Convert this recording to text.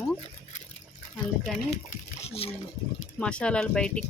అందుకని మసాలాలు బయటికి.